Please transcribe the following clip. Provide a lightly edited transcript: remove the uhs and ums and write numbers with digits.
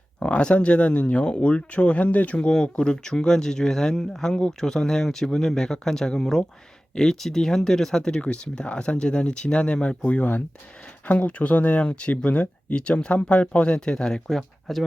아산재단은요, 올 초 현대중공업그룹 중간지주회사인 한국조선해양 지분을 매각한 자금으로 HD 현대를 사들이고 있습니다. 아산재단이 지난해 말 보유한 한국조선해양 지분은 2.38%에 달했고요. 하지만